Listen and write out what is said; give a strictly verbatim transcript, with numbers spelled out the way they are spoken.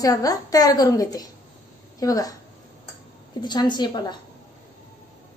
आता तयार करून घेते. हे बघा किती छान शेप आला.